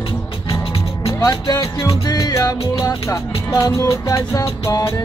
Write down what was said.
Até que um dia a mulata lá no cais apareceu.